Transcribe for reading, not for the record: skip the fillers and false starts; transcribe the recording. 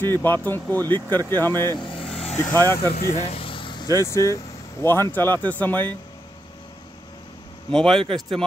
बातों को लिख करके हमें दिखाया करती हैं, जैसे वाहन चलाते समय मोबाइल का इस्तेमाल।